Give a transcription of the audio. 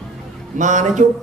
มาในชุด